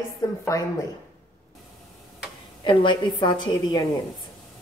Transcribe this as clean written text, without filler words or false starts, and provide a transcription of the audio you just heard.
Slice them finely and lightly saute the onions.